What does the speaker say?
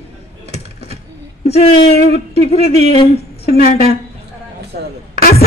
ଯେ ଟିଭିରେ ଦିଏ ସେ ନାଁଟା।